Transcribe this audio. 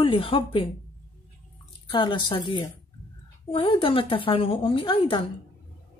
حب. قال صديق: وهذا ما تفعله أمي أيضا.